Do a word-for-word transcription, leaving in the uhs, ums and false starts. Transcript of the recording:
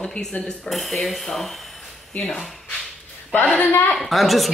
The pieces are dispersed there, so you know. But other than that, I'm just.